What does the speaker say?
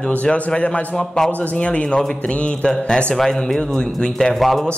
12 horas, você vai dar mais uma pausazinha ali, 9h30, né? Você vai no meio do intervalo, você